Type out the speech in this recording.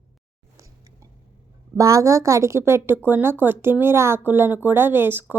బాగా కడిగి పెట్టుకున్న కొత్తిమీర ఆకులను కూడా వేసుకోవాలి.